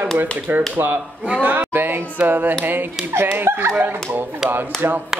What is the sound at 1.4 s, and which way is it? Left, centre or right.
Speech, right.